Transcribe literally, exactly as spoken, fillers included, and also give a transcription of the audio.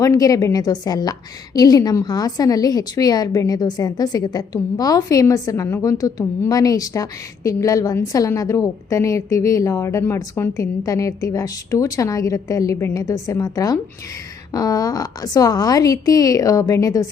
ದಾವಣಗೆರೆ ಬೆಣ್ಣೆ ದೋಸೆ ಅಲ್ಲ, ಇಲ್ಲಿ ನಮ್ಮ ಹಾಸನಲ್ಲಿ H we are ಬೆಣ್ಣೆ ದೋಸೆ ಅಂತ ಸಿಗುತ್ತೆ. ತುಂಬ ಫೇಮಸ್, ನನಗಂತೂ ತುಂಬಾ ಇಷ್ಟ. ತಿಂಗಳಲ್ಲಿ ಒಂದು ಸಲನಾದರೂ ಹೋಗ್ತಾನೆ ಇರ್ತೀವಿ, ಇಲ್ಲ ಆರ್ಡರ್ ಮಾಡಿಸ್ಕೊಂಡು ತಿಂತಾನೆ ಇರ್ತೀವಿ. ಅಷ್ಟು ಚೆನ್ನಾಗಿರುತ್ತೆ ಅಲ್ಲಿ ಬೆಣ್ಣೆ ದೋಸೆ ಮಾತ್ರ. ಸೊ ಆ ರೀತಿ ಬೆಣ್ಣೆ ದೋಸೆ.